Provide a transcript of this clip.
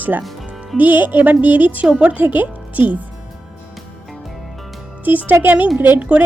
মশলা দিয়ে এবার দিয়ে দিচ্ছি ওপর থেকে চিজ। চিজটাকে আমি গ্রেট করে।